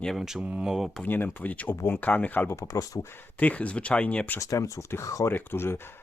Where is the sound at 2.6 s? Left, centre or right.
Left.